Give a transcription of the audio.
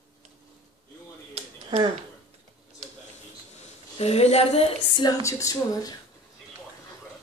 Ha. İleride silahlı çatışma var.